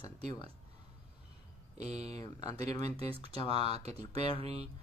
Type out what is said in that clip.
Antiguas. Anteriormente escuchaba a Katy Perry.